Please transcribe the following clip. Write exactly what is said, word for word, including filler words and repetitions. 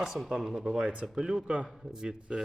Часом там набивається пилюка від.